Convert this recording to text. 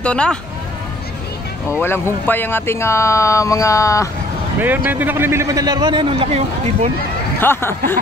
Ito na. Oh, walang humpay ang ating mga May din ako lumilipad na laruan, yan, ang laki oh, ibon.